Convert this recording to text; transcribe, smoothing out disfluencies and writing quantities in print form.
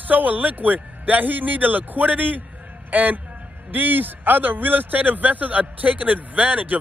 So illiquid that he need the liquidity, and these other real estate investors are taking advantage of.